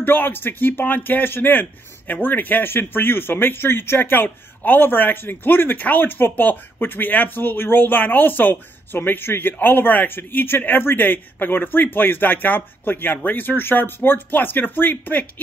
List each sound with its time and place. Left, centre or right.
0.0 s speech: left